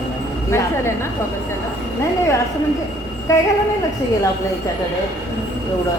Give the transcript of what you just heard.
Match झाले ना goggle त्याला? नाही, असं म्हणजे काय घायला नाही लक्ष गेलं आपल्या याच्याकडे एवढं.